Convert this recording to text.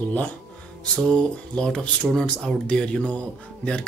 So lot of students out there, they are.